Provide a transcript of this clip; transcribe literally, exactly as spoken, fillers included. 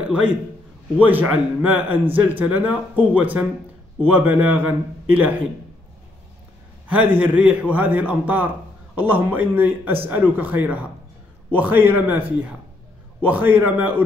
الغيث، واجعل ما أنزلت لنا قوة وبلاغا إلى حين. هذه الريح وهذه الأمطار، اللهم إني أسألك خيرها وخير ما فيها وخير ما.